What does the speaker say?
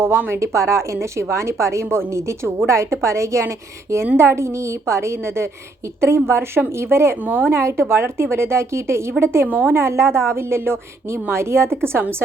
പോവാൻ വേണ്ടി പറ എന്ന് ശിവാനി പറയുമ്പോൾ നിധി ചൂടായിട്ട് പറയുകയാണ്, എന്താടി നീ ഈ പറയുന്നത്? ഇത്രയും വർഷം ഇവരെ മോനായിട്ട് വളർത്തി വലുതാക്കിയിട്ട് ഇവിടുത്തെ മോനല്ലാതാവില്ലല്ലോ. നീ മര്യാദക്ക്.